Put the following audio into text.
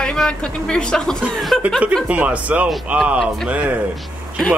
You're not cooking for yourself? Cooking for myself? Oh man. She must.